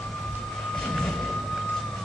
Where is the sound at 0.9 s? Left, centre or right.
Centre.